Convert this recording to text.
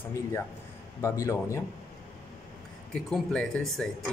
Famiglia Babilonia, che completa il setting.